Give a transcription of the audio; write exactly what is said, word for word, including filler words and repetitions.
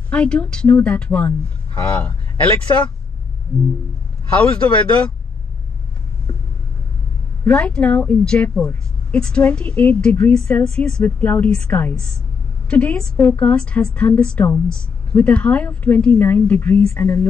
I don't know that one. हाँ, Alexa, how is the weather? Right now in Jaipur, it's twenty-eight degrees Celsius with cloudy skies. Today's forecast has thunderstorms with a high of twenty-nine degrees and a low.